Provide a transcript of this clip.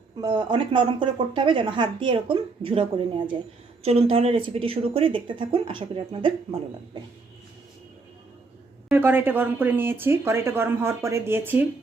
অনেক নরম করে করতে হবে যেন হাত দিয়ে এরকম ঝুড়া করে নেওয়া যায়। চলুন তাহলে রেসিপিটি শুরু করে দেখতে থাকুন, আশা করি আপনাদের ভালো লাগবে। আমি কড়াইটা গরম করে নিয়েছি। কড়াইটা গরম হওয়ার পরে দিয়েছি।